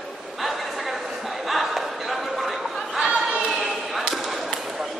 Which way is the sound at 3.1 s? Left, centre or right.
Right.